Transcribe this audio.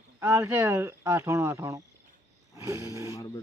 આ છે આઠોણો આઠોણો. મારો.